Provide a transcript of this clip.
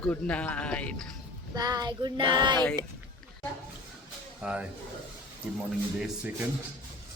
Good night. Bye, good night. Hi, good morning, day second.